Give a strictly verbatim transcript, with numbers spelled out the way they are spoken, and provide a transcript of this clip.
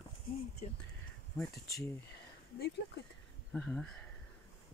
Uite. Uite ce... De-i plăcut. Aha.